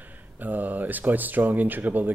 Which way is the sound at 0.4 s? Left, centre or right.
Right.